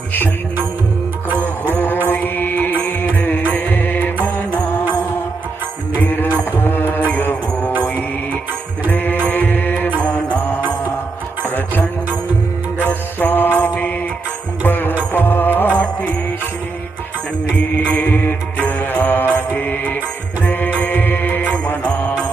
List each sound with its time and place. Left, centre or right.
2.0 s music: left
6.0 s music: left
8.9 s music: left
10.0 s mantra: left
11.4 s music: left
12.9 s mantra: left
14.7 s music: left
15.8 s music: left
17.7 s music: left
18.8 s mantra: left